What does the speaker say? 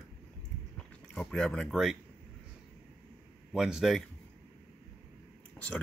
Hope you're having a great Wednesday. So.